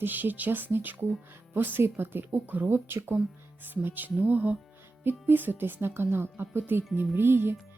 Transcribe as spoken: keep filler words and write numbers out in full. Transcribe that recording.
Ще часничку, посипати укропчиком. Смачного! Підписуйтесь на канал Апетитні мрії.